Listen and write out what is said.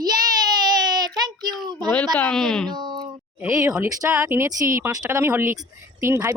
ইয়ে, thank you. Welcome. এই হরলিক্সটা কিনেছি, 5 টাকা দামি হরলিক্স, তিন ভাই।